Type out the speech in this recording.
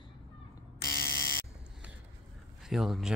Fuel.